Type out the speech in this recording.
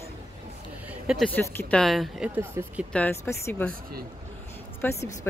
Это все с Китая. Это все с Китая. Спасибо. Спасибо, спасибо.